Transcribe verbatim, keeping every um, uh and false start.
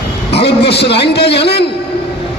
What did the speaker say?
ভারতবর্ষের আইনটা জানেন?